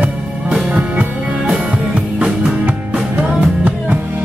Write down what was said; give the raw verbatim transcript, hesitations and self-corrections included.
(no speech)